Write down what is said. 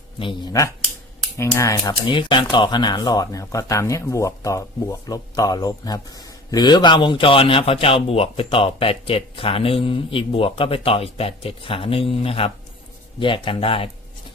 นี่เห็นไหม ง่ายๆครับ อันนี้คือการต่อขนานหลอดนะครับ ก็ตามนี้บวกต่อบวกลบต่อลบนะครับ หรือบางวงจรนะครับเขาจะเอาบวกไปต่อ 87 ขาหนึ่งอีกบวกก็ไปต่ออีก 87 ขาหนึ่งนะครับ แยกกันได้